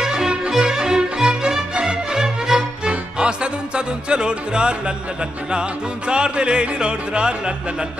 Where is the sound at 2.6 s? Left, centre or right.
Right.